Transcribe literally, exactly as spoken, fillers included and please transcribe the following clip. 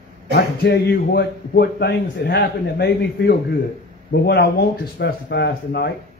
I can tell you what, what things that happened that made me feel good. But what I want to specify tonight.